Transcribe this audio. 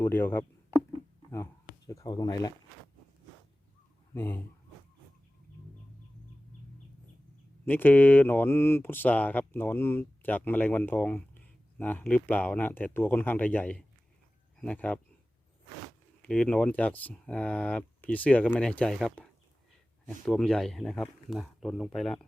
ตัวเดียวครับ เอาจะเข้าตรงไหนละ นี่คือหนอนพุทราครับหนอนจากแมลงวันทอง นะหรือเปล่านะแต่ตัวค่อนข้างจะใหญ่ นะครับ หรือหนอนจาก ผีเสื้อก็ไม่แน่ใจครับ ตัวมันใหญ่นะครับนะหล่นลงไปแล้ว